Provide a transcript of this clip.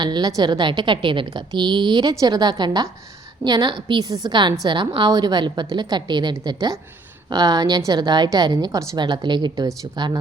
നല്ല ചെറുതായിട്ട് കട്ട് ചെയ്തെടുക്കുക. തീരെ ചെറുതാക്കണ്ട, ഞാൻ പീസസ് കാണിച്ചു തരാം. ആ ഒരു വലുപ്പത്തിൽ കട്ട് ചെയ്തെടുത്തിട്ട് ഞാൻ ചെറുതായിട്ട് അരിഞ്ഞ് കുറച്ച് വെള്ളത്തിലേക്ക് ഇട്ട് വെച്ചു. കാരണം